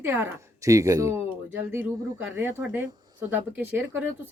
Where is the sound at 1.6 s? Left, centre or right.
Right.